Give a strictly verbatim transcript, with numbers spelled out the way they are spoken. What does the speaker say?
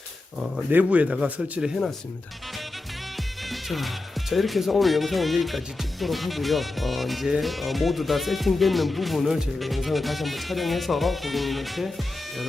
어, 내부에다가 설치를 해놨습니다. 자, 자 이렇게 해서 오늘 영상은 여기까지 찍도록 하고요. 어, 이제 어, 모두 다 세팅되는 부분을 저희가 영상을 다시 한번 촬영해서 고객님한테.